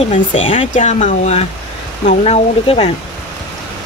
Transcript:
Mình sẽ cho màu nâu đi các bạn.